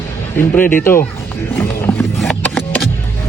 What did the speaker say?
Siyempre dito.